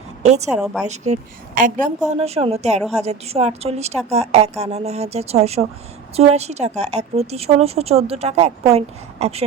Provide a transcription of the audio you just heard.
এছাড়াও 22 ক্যারেট 1 গ্রাম গহনা স্বর্ণ 13,248 টাকা, 1 আনা 9,684 টাকা, 1 রতি 1,614 টাকা, 1.100।